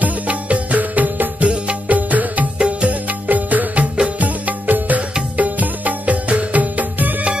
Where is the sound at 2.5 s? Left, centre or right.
Right.